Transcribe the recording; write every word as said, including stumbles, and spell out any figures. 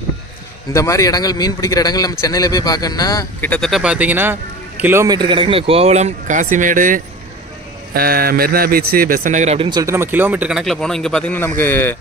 இந்த மாதிரி இடங்கள், மீன் பிடிக்கிற இடங்கள் நம்ம சென்னையில் போய் பார்க்கணுன்னா கிட்டத்தட்ட பார்த்தீங்கன்னா கிலோமீட்டர் கணக்கில் கோவளம், காசிமேடு, மெரினா பீச்சு, பெசன்ட் நகர் அப்படின்னு சொல்லிட்டு நம்ம கிலோமீட்டர் கணக்கில் போனோம். இங்கே பார்த்தீங்கன்னா நமக்கு.